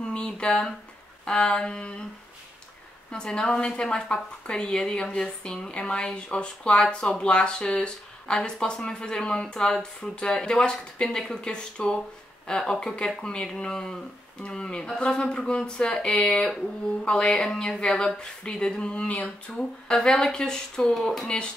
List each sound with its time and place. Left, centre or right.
0.0 s speech: centre
1.2 s a sound: centre
3.1 s speech: centre
19.5 s speech: centre